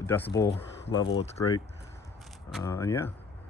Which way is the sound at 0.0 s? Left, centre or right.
Centre.